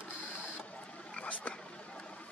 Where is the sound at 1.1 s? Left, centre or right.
Left.